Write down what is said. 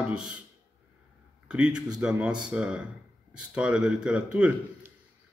Críticos da nossa história da literatura.